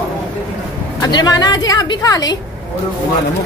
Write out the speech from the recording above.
अब्दुलरहमान आज आप भी खा लें।